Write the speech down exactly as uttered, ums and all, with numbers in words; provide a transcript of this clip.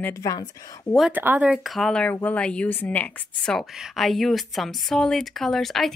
Advance. What other color will I use next? So I used some solid colors. I